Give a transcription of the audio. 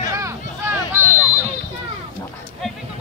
No.